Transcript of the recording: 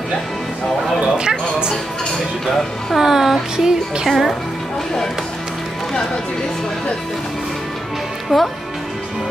Cat. Oh, cute cat. What?